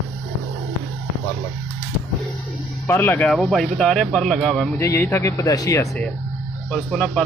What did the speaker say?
पर लगा है, वो भाई बता रहे हैं पर लगा हुआ है। मुझे यही था कि पैदाइशी ऐसे है और उसको ना पर।